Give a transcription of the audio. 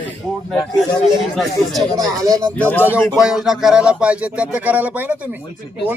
तुमच्याकडे आल्यानंतर ज्या ज्या उपाययोजना करायला पाहिजे त्या तर करायला पाहिजे ना तुम्ही. टोल.